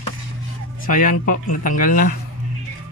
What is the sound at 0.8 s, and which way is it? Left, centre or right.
Speech, left.